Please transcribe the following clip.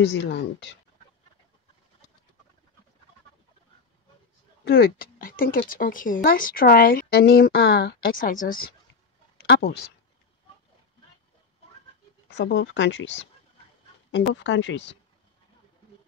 Zealand. Good. I think it's okay. Let's try and name our exercises apples for both countries. In both countries.